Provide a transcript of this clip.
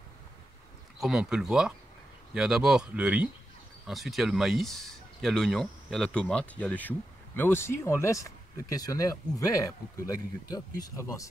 Comme on peut le voir, il y a d'abord le riz, ensuite il y a le maïs, il y a l'oignon, il y a la tomate, il y a les choux, mais aussi on laisse le questionnaire ouvert pour que l'agriculteur puisse avancer.